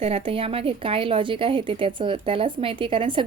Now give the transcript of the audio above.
तर आता यामागे काय लॉजिक आहे ते त्याचं त्यालाच माहिती, कारण.